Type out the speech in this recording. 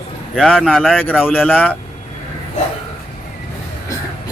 या नालायक रावल्याला.